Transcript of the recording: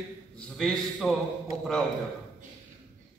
Zvesto opravljala.